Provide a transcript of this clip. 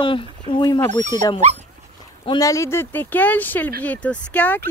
Oui, ma beauté d'amour. On a les deux teckels, Shelby et Tosca, qui